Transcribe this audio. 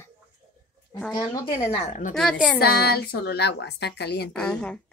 Acá no tiene nada, no tiene sal, solo el agua, está caliente ahí. Ajá.